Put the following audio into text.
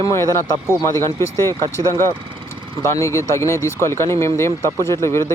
ఏదైనా తప్పు మాది కనిపిస్తే ఖచ్చితంగా దానికి తగినవి తీసుకోవాలి. కానీ మేము ఏం తప్పు చేయట్లేదు. వీరి.